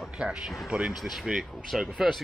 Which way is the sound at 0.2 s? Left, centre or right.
Centre.